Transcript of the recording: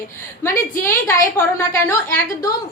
মানে যে গায়ে পরো না কেন একদম।